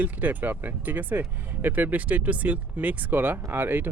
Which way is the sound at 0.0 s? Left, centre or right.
Right.